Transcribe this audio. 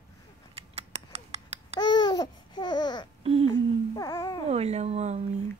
Hola, mami.